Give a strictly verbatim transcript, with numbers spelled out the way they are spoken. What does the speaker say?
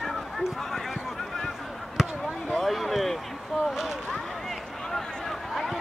ვაიმე. ხო.